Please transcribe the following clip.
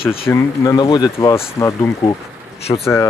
Чи не наводять вас на думку, що це